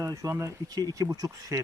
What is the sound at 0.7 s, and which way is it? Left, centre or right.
Speech, right.